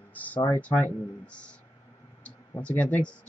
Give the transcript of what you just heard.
Sorry, Titans. Once again, thanks.